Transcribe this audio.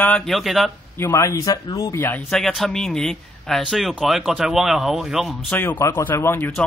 如果記得要買 Nubia Z17 Mini，需要改國際 ROM 又好，如果唔需要改國際 ROM，要裝。